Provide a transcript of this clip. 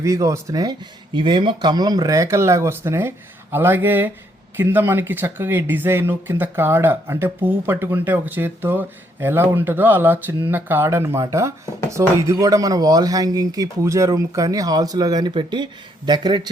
హెవీగా వస్తున్నాయి. ఇవేమో కమలం రేకల్లాగా వస్తున్నాయి. అలాగే కింద మనకి చక్కగా ఈ డిజైన్, కింద కాడ అంటే పువ్వు పట్టుకుంటే ఒక చేత్తో ఎలా ఉంటుందో అలా చిన్న కాడ అనమాట. సో ఇది కూడా మన వాల్ హ్యాంగింగ్కి, పూజా రూమ్ కానీ హాల్స్లో కానీ పెట్టి డెకరేట్.